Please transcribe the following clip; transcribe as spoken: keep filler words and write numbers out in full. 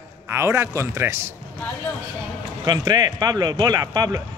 Ahora con tres. Pablo. Con tres, Pablo, bola, Pablo.